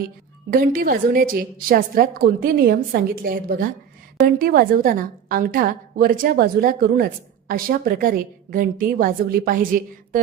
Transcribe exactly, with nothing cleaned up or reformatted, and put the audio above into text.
घंटी वाजवण्याचे शास्त्रात कोणते नियम सांगितले आहेत बघा. घंटी वाजवताना अंगठा वरच्या बाजूला करूनच अशा प्रकारे घंटी वाजवली पाहिजे. तर.